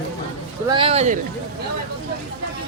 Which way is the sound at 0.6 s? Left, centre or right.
Centre.